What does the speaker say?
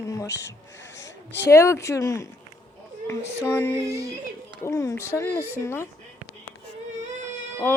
Var. Şeye bakıyorum. Saniye. Oğlum sen nesin lan?